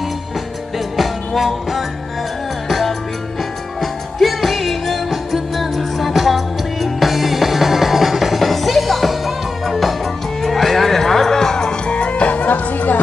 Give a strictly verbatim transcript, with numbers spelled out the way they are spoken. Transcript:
Dengan wong anak rabine kelingan kenang sopane. Siga. Ay ay hada. Siga.